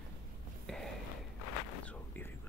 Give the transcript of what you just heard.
So if you could.